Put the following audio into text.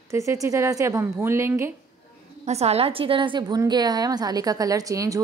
तो इसे अच्छी तरह से अब हम भून लेंगे। मसाला अच्छी तरह से भुन गया है, मसाले का कलर चेंज हो।